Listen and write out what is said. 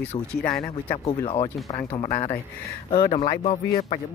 វាស្រួលជីដែរណាវាចាប់ក៏វាល្អជាងប្រាំងធម្មតាដែរ។តម្លៃរបស់វាបច្ចុប្